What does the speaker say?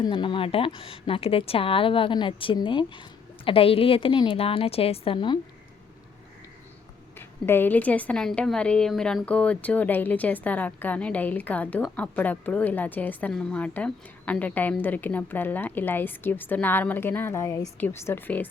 అన్నమాట. నాకైతే చాలా బాగా నచ్చింది. డైలీ అయితే నేను ఇలానే చేస్తాను. డైలీ చేస్తానంటే మరి మీరు అనుకోవచ్చు డైలీ చేస్తారా అక్క అని. డైలీ కాదు, అప్పుడప్పుడు ఇలా చేస్తానన్నమాట. అంటే టైం దొరికినప్పుడల్లా ఇలా ఐస్ క్యూబ్స్తో, నార్మల్గా అలా ఐస్ క్యూబ్స్తో ఫేస్.